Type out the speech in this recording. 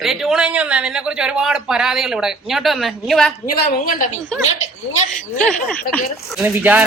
Tuna ഇങ്ങ് വന്നേ, നിന്നെ കുറിച്ച് ഒരുപാട് പരാതികൾ ഇവിടെ. ഇങ്ങോട്ട് വന്നേ, ഇങ്ങ് വാ, ഇങ്ങ് വാ, മുങ്ങണ്ട നീ. ഇങ്ങോട്ട് ഇങ്ങോട്ട് ഇങ്ങോട്ട് ഇവിടെ കേറ്. എന്ന് വിചാരം.